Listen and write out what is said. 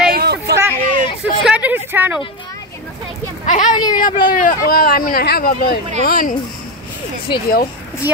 Subscribe to his channel. I haven't even uploaded, well, I mean, I have uploaded one video.